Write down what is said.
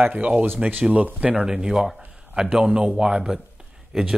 It always makes you look thinner than you are. I don't know why, but it just